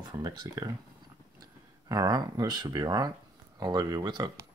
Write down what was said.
From Mexico. Alright, this should be alright. I'll leave you with it.